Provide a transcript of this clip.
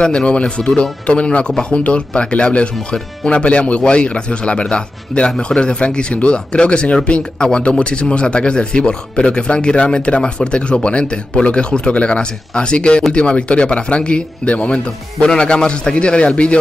De nuevo en el futuro, tomen una copa juntos para que le hable de su mujer. Una pelea muy guay y graciosa, la verdad. De las mejores de Franky sin duda. Creo que el señor Pink aguantó muchísimos ataques del Cyborg, pero que Franky realmente era más fuerte que su oponente, por lo que es justo que le ganase. Así que última victoria para Franky de momento. Bueno, nakamas, hasta aquí llegaría el vídeo.